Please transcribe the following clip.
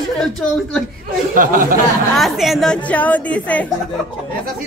Haciendo show, dice. Es así.